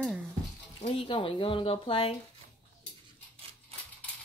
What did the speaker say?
Where you going? You going to go play?